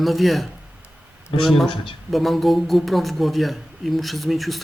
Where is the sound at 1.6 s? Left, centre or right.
Left.